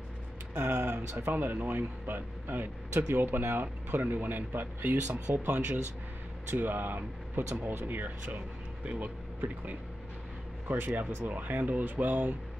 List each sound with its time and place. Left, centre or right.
0.6 s speech: right
3.9 s speech: right
10.7 s speech: right
11.0 s speech: right